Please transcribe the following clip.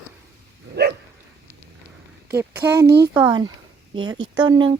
เก็บแค่นี้ก่อน เดี๋ยวอีกต้นนึง